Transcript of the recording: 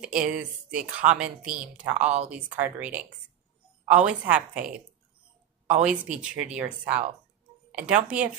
Is the common theme to all these card readings. Always have faith. Always be true to yourself. And don't be afraid.